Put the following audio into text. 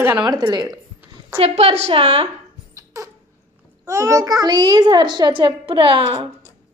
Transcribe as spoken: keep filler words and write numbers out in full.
కనబడతలేదు. చెప్పు హర్ష, ప్లీజ్ హర్ష చెప్పురా.